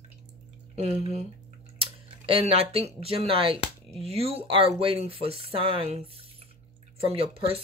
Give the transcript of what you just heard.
And I think, Gemini, you are waiting for signs from your person.